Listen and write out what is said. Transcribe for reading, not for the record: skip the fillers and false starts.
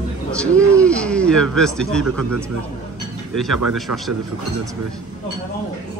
Gee, ihr wisst, ich liebe Kondensmilch. Ich habe eine Schwachstelle für Kondensmilch.